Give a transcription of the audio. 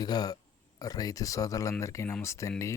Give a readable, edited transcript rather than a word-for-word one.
ముందుగా రైతు సోదరులందరికీ నమస్తే అండి.